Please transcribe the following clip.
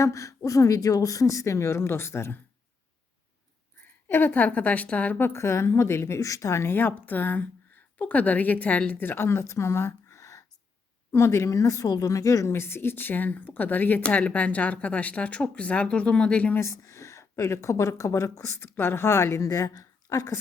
Uzun video olsun istemiyorum dostlarım. Evet arkadaşlar, bakın modelimi 3 tane yaptım. Bu kadarı yeterlidir anlatmama. Modelimin nasıl olduğunu görünmesi için bu kadarı yeterli bence arkadaşlar. Çok güzel durdu modelimiz. Böyle kabarık kabarık fıstıklar halinde. Arkası